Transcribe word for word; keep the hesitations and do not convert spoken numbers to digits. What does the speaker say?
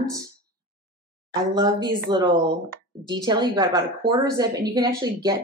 I love these little detail. You've got about a quarter zip, and you can actually get